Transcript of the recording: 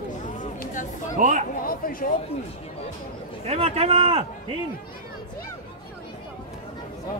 Oh. Geh mal, hin!